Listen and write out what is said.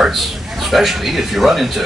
Especially if you run into